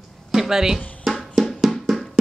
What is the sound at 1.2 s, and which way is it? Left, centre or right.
Music, centre.